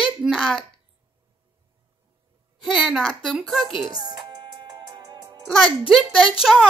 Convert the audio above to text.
Not hand out them cookies? Like, did they charge?